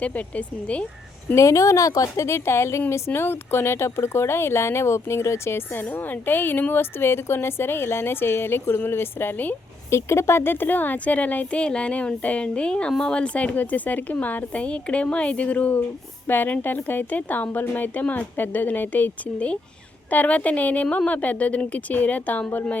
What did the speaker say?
పెట్టేసింది. నేను నా కొత్తది టైలరింగ్ మిషన్ కొనేటప్పుడు కూడా ఇలానే ఓపెనింగ్ రోజు చేశాను. అంటే ఇనుము వస్తువు ఏది కొన్నా సరే ఇలానే చేయాలి, కుడుములు విసరాలి. ఇక్కడ పద్ధతులు ఆచారాలు అయితే ఇలానే ఉంటాయండి. అమ్మ వాళ్ళ సైడ్కి వచ్చేసరికి మారుతాయి. ఇక్కడేమో ఐదుగురు పేరెంటాలకి అయితే తాంబూలం అయితే మా పెద్దొదినైతే ఇచ్చింది. తర్వాత నేనేమో మా పెద్దొదినకి చీర తాంబూలం.